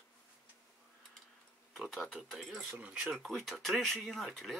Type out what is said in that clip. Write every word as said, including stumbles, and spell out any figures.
Tot atâta. Ia să-l încerc. Uite, trece și din altele.